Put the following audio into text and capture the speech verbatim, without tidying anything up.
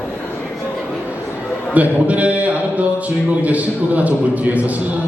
네, 오늘의 아름다운 주인공 이제 신부가 조금 뒤에서 신랑.